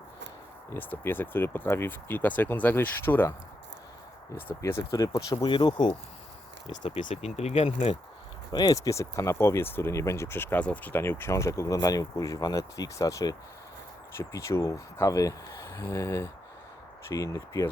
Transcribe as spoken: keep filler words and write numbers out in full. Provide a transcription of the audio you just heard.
Jest to piesek, który potrafi w kilka sekund zagryźć szczura. Jest to piesek, który potrzebuje ruchu. Jest to piesek inteligentny. To nie jest piesek kanapowiec, który nie będzie przeszkadzał w czytaniu książek, oglądaniu kuźwa Netflixa, czy, czy piciu kawy, yy, czy innych pier...